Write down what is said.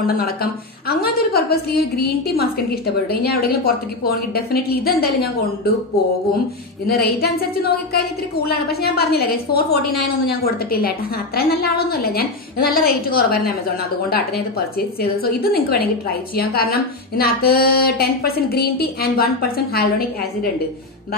കൊണ്ട് നടക്കാം. അങ്ങനത്തെ ഒരു പർപ്പസിൽ ഈ ഒരു green tea mask എനിക്ക് ഇഷ്ടപ്പെട്ടു. ഇനി എവിടെയെങ്കിലും പുറത്തേക്ക് പോകണമെങ്കിൽ ഡെഫിനറ്റ്ലി ഇതെന്തായാലും ഞാൻ കൊണ്ടുപോകും. ഇതിന് റേറ്റ് അനുസരിച്ച് നോക്കിക്കഴിഞ്ഞാൽ ഇത്തിരി കൂടുതലാണ്. പക്ഷെ ഞാൻ പറഞ്ഞില്ല ഗൈസ്, 449 ഒന്നും ഞാൻ കൊടുത്തിട്ടില്ല കേട്ടോ. അത്രയും നല്ല ആളൊന്നുമല്ല ഞാൻ. ഇത് നല്ല റേറ്റ് കുറവായിരുന്നു ആമസോൺ, അതുകൊണ്ടാണ് ഞാൻ ഇത് പർച്ചേസ് ചെയ്തത്. സോ ഇത് നിങ്ങൾക്ക് വേണമെങ്കിൽ ട്രൈ ചെയ്യാം. കാരണം ഇതിനകത്ത് 10% green tea and 1% hyaluronic acid ഉണ്ട്.